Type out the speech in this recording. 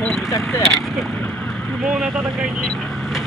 うむちゃくちゃや。不毛な戦いに。